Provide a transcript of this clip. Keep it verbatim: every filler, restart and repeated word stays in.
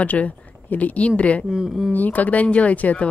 Или Индре. Никогда не делайте этого.